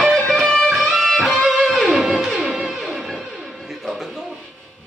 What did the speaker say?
Hittar inte någon.